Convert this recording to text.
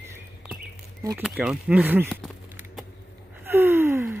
We'll keep going.